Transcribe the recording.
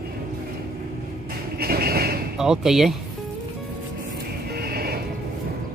Ủa kỳ vậy?